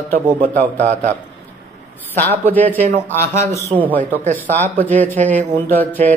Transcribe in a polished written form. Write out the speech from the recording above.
કરતબો બતાવતા હતા. સાપ જે છે એનો આહાર શું હોય? તો કે સાપ જે છે એ ઉંદર છે.